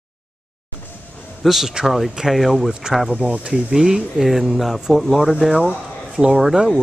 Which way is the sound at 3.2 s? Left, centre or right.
Right.